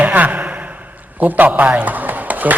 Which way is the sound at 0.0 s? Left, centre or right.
Right.